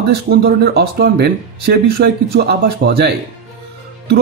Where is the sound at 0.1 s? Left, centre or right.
Right.